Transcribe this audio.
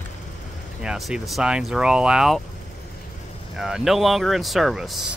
Yeah, see the signs are all out. No longer in service.